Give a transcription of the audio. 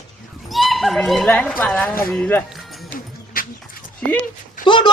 Villa ને પાલા villa. શી? તું.